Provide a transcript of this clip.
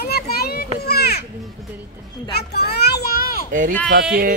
Което можете да ни подарите. Да. Ери, това ти е.